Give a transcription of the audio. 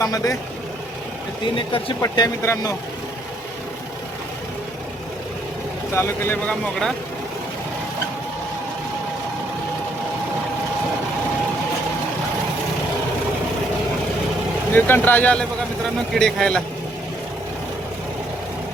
मध्ये 3 एकरची पट्टी आहे मित्रांनो. चालू केले बघा मोगडा. निळकंठ राजा आले बघा मित्रांनो किडे खायला.